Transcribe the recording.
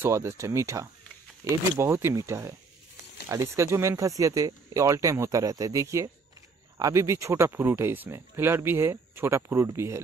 स्वादिष्ट है, मीठा, ये भी बहुत ही मीठा है। और इसका जो मेन खासियत है ये ऑल टाइम होता रहता है। देखिए अभी भी छोटा फ्रूट है, इसमें फ्लावर भी है, छोटा फ्रूट भी है।